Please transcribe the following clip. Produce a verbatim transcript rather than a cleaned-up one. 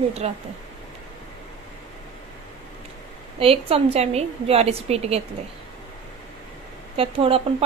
मीठ राहतं. एक चमचा मी ज्वारीचं पीठ घेतलंय, त्यात थोडं आपण.